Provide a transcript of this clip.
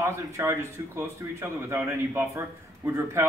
Positive charges too close to each other without any buffer would repel.